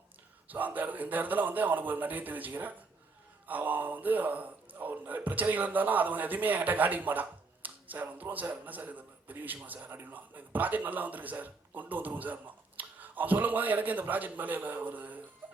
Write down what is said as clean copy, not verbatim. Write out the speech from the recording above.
So இந்த இடத்துல வந்து அவனுக்கு ஒரு நன்றியை தெரிவிச்சுக்கிறேன். அவன் வந்து அவன் நிறைய பிரச்சனைகள் இருந்தாலும் அதை வந்து எதுவுமே என்கிட்ட காட்டிக்க மாட்டான். சார் வந்துருவோம் சார், என்ன சார் இது பெரிய விஷயமா சார் அப்படின்னா, இந்த ப்ராஜெக்ட் நல்லா வந்திருக்கு சார், கொண்டு வந்துருவோம் சார். அவன் சொல்லும் போது எனக்கு இந்த ப்ராஜெக்ட் மேலே ஒரு.